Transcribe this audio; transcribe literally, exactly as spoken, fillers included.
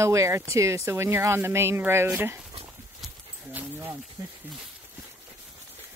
Nowhere too, so when you're on the main road. Yeah, when you're on sixty.